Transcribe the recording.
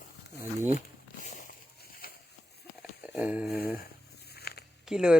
आणि किलो.